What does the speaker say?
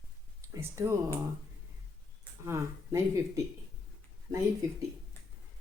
ಎಷ್ಟು? ಹಾಂ, 950, 950.